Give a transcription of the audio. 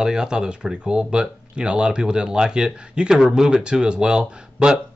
I thought that was pretty cool, but you know, a lot of people didn't like it. You can remove it too as well, but